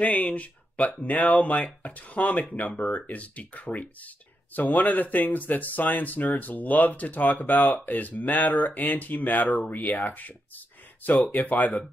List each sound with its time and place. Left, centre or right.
0.0 s speech: left
11.3 s speech: left